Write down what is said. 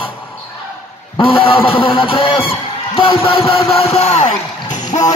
Villarosa tumira ng tres. Bang, bang, bang, bang, bang!